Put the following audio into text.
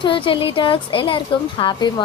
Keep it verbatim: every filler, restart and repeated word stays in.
டெலி tax. எல்லாருக்கும் happy.